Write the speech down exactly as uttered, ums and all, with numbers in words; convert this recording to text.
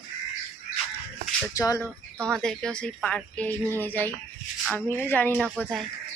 তো চলো তোমাদেরকেও সেই পার্কে নিয়ে যাই, আমিও জানি না কোথায়।